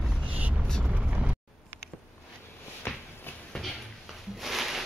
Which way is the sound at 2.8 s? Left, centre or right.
Left.